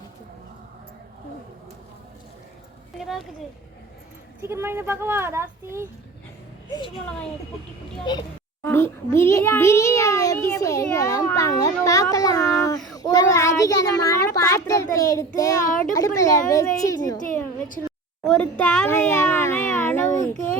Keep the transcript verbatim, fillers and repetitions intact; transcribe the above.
இங்கே தான் இருக்குது. சீக்கிரமா இங்கே பார்க்கவா? ஜாஸ்தி பச்சை மிளகாய் குட்டி குட்டியாக இருக்குது. பிரியாணி எப்படி செய்யலாம் வாங்க பார்க்கலாம். ஒரு அதிகமான பாத்திரத்தை எடுத்து அடுப்பில் வச்சிடணும். வச்சிடணும். ஒரு தேவையான அளவுக்கு.